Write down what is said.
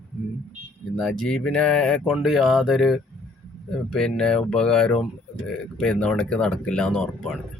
നജീബിനെ കൊണ്ട് യാതൊരു പിന്നെ ഉപകാരവും പെരിന്തൽമണ്ണയ്ക്ക് നടക്കില്ല എന്ന് ഉറപ്പാണ്.